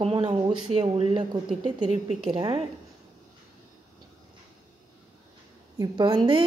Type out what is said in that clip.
நான் ஊசியை உள்ளே குத்திட்டு திருப்பிக்கிறேன். இப்போ வந்து.